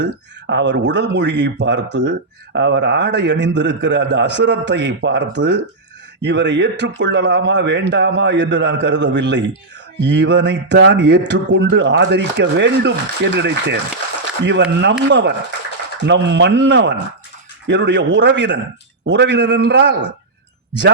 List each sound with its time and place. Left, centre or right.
0.0 s speech: right